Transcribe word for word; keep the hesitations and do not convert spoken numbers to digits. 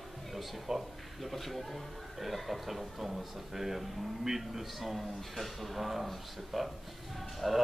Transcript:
Aussi pas. Il n'y a pas très longtemps. Il n'y a pas très longtemps, ça fait mille neuf cent quatre-vingts, je sais pas. Alors,